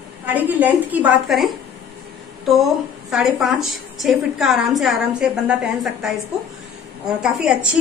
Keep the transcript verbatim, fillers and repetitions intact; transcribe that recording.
साड़ी की लेंथ की बात करें तो साढ़े पाँच छह फीट का आराम से आराम से बंदा पहन सकता है इसको, और काफी अच्छी।